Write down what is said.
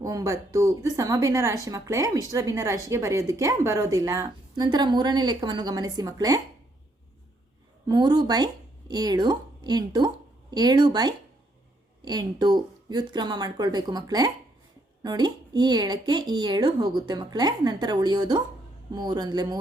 9. ಇದು ಸಮಭಿನ್ನ ರಾಶಿ ಮಕ್ಕಳೇ, ಮಿಶ್ರ ಭಿನ್ನ ರಾಶಿಗೆ ಬರೆಯೋದಕ್ಕೆ ಬರೋದಿಲ್ಲ. ನಂತರ ಮೂರನೇ ಲೆಕ್ಕವನ್ನು ಗಮನಿಸಿ ಮಕ್ಕಳೇ. 3/7 ಇಂಟು 7/8. ವ್ಯುತ್ಕ್ರಮ ಮಾಡ್ಕೊಳ್ಬೇಕು ಮಕ್ಕಳೇ. ನೋಡಿ, ಈ ಏಳಕ್ಕೆ ಈ ಏಳು ಹೋಗುತ್ತೆ ಮಕ್ಕಳೇ. ನಂತರ ಉಳಿಯೋದು ಮೂರೊಂದಲೇ ಮೂರು.